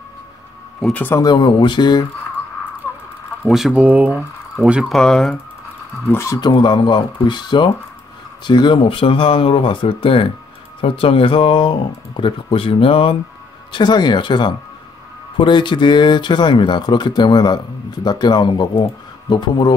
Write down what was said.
우측 상단에 보면 50, 55, 58, 60 정도 나오는 거 보이시죠? 지금 옵션 사항으로 봤을 때 설정에서 그래픽 보시면 최상이에요. 최상. FHD의 최상입니다. 그렇기 때문에 낮게 나오는 거고, 높음으로.